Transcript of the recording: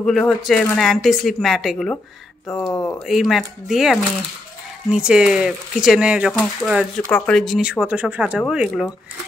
এগুলো হচ্ছে মানে anti slip mat এগুলো। তো এই ম্যাট দিয়ে আমি নিচে কিচেনে যখন ক্রকারির জিনিসপত্র সব সাজাবো এগুলো।